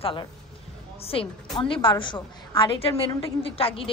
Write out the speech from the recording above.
Colour same, only 1200। আর এটার মেরুনটা কিন্তু একটু আগেই।